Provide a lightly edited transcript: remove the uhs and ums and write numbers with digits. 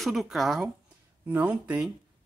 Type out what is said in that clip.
Do carro não tem.